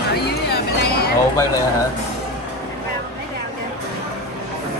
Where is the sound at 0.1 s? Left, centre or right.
Left.